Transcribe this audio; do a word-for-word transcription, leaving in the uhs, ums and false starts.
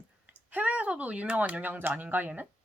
해외에서도 유명한 영양제 아닌가 얘는?